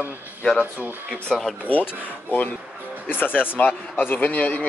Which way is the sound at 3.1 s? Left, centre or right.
Left.